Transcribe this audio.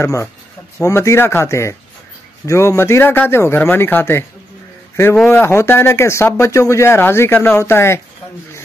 गरमा वो मतीरा खाते हैं, जो मतीरा खाते हैं वो गरमा नहीं खाते। फिर वो होता है ना कि सब बच्चों को जो है राजी करना होता है।